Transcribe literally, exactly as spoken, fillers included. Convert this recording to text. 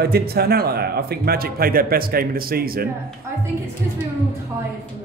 It didn't turn out like that. I think Magic played their best game of the season. Yeah, I think it's because we were all tired from